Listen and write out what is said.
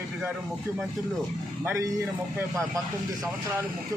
గారు ముఖ్యమంత్రులు. మరి ఈయన 19 సంవత్సరాలు ముఖ్యమంత్రి.